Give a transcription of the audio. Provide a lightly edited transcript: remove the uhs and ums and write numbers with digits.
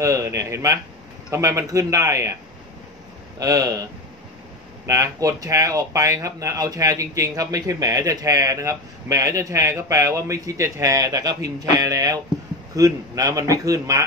เนี่ยเห็นไหมทำไมมันขึ้นได้อ่ะ นะกดแชร์ออกไปครับนะเอาแชร์จริงๆครับไม่ใช่แหมจะแชร์นะครับแหมจะแชร์ก็แปลว่าไม่คิดจะแชร์แต่ก็พิมพ์แชร์แล้วขึ้นนะมันไม่ขึ้นมา